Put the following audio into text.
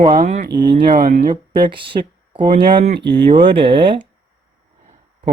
왕 2년 619년 2월에.